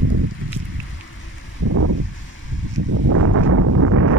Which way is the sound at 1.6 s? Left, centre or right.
Right.